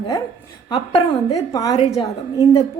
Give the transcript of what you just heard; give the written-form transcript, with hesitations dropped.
அப்புறம் வந்து பாரிஜாதம். இந்த பூ.